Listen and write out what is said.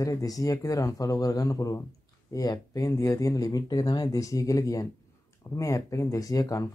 200ක් විතර අන්ෆලෝ කරගන්න පුළුවන්. ඒ ඇප් එකෙන් දීලා තියෙන ලිමිට් එක තමයි 200 කියලා කියන්නේ. අපි මේ ඇප් එකෙන් 200ක්.